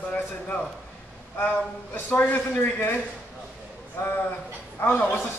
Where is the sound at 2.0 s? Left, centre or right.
Left.